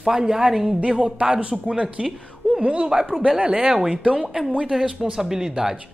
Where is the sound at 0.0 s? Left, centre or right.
Centre.